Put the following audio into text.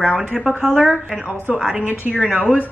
Brown type of color and also adding it to your nose.